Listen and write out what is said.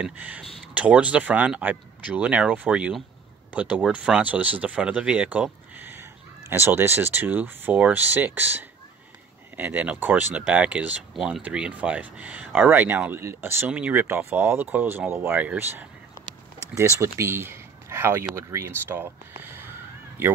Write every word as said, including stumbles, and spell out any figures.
Towards the front, I drew an arrow for you, put the word front, so this is the front of the vehicle. And so this is two, four, six. And then of course in the back is one, three, and five. All right, now assuming you ripped off all the coils and all the wires, this would be how you would reinstall your